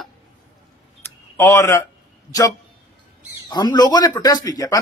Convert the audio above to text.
और जब हम लोगों ने प्रोटेस्ट भी किया।